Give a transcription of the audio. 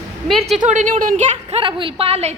मिरची थोडी निवडून घ्या, खराब होईल पालय.